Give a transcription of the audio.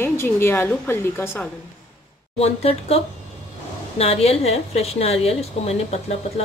झींगे आलू फल्ली का सालन। 1/3 कप नारियल है, फ्रेश नारियल, इसको मैंने पतला पतला।